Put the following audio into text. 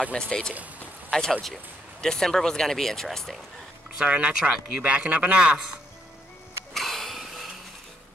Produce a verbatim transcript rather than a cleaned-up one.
Vlogmas day two. I told you, December was gonna be interesting. Sir, in that truck, you backing up enough.